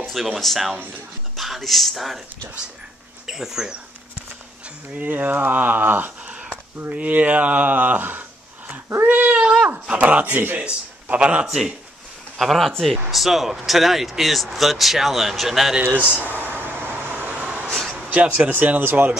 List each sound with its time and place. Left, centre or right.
0.0 s speech: centre
3.3 s speech: centre
4.9 s speech: right
6.3 s a sound: right
6.9 s speech: right
9.0 s cat: right
9.3 s a sound: centre
9.9 s a man's voice: right
11.4 s speech: centre
15.8 s air conditioning: right
17.1 s vehicle: right
18.1 s speech: right